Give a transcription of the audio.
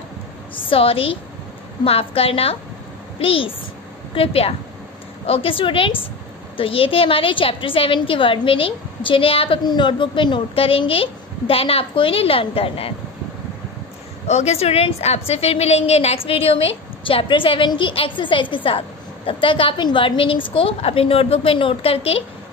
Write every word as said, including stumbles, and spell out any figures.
Sorry, माफ़ करना, please, कृपया। ओके स्टूडेंट्स, तो ये थे हमारे चैप्टर सेवन के वर्ड मीनिंग, जिन्हें आप अपनी नोटबुक में नोट करेंगे, then आपको इन्हें लर्न करना है। ओके स्टूडेंट्स, आपसे फिर मिलेंगे नेक्स्ट वीडियो में चैप्टर सेवन की एक्सरसाइज के साथ। तब तक आप इन वर्ड मीनिंग्स को अपनी नोटबुक में नोट करके।